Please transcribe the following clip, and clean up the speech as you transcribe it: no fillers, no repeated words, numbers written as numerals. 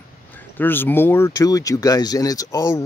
There's more to it, you guys, and it's all